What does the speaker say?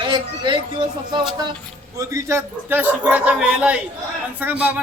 एक दिवस असा होता, गोदरीच्या त्या शिबिराच्या वेळेलाही मनसराम बाबा.